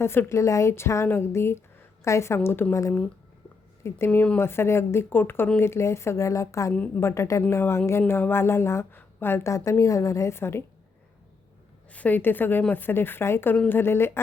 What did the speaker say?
सुटलेला आहे छान अगदी, काय सांगू तुम्हाला मी. इथे मी मसाले अगदी कोट करून घेतले आहे सगळ्याला, बटाट्यांना, वांग्यांना, वालाला. वाल तर आता मी घालणार आहे, सॉरी. सो इथे सगळे मसाले फ्राय करून झालेले.